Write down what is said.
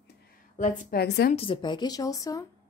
Let's pack them to the package also.